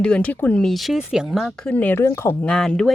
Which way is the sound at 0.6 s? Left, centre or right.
Centre.